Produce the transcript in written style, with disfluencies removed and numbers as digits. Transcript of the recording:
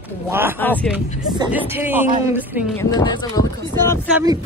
Wow. I'm just kidding. Just kidding. Just kidding. And then there's a roller coaster. She said I'm 75.